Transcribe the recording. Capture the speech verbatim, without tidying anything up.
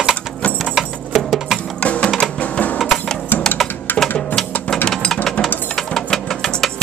(no speech)